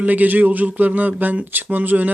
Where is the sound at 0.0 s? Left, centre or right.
Right.